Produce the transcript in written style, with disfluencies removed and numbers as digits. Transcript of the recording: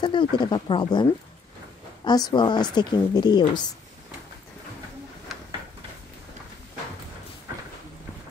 A little bit of a problem, as well as taking videos.